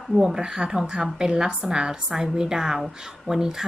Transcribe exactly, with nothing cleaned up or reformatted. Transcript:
รวมราคาทองคำเป็นลักษณะ sideway down วันนี้